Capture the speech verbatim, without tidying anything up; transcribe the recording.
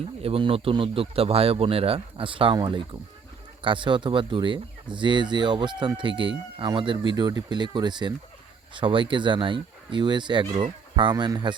এবং নতুন উদ্যোক্তা ভাই ও বোনেরা, আসসালামু আলাইকুম। কাছে অথবা দূরে যে যে অবস্থান থেকেই আমাদের ভিডিওটি প্লে করেছেন, সবাইকে জানাই U S agro farm and.